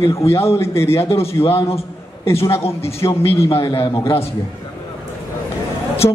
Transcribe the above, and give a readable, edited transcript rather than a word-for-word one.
El cuidado de la integridad de los ciudadanos es una condición mínima de la democracia. Son